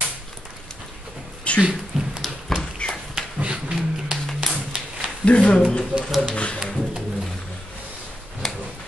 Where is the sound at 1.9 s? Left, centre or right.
Centre.